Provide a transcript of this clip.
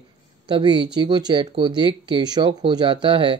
तभी Ichigo chat को देख के शॉक हो जाता है।